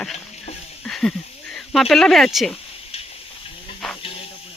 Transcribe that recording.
మా పిల్ల బ్యాచ్.